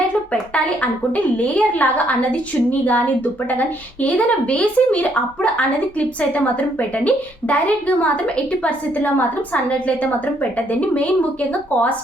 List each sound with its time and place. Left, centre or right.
0.5 s a woman's voice: left
9.6 s speech: left